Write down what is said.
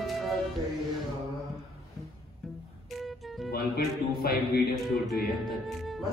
1.25 video shoot हुई है अब तक।